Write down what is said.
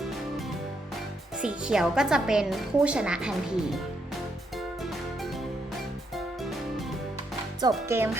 สีเขียวก็จะเป็นผู้ชนะทันที จบเกม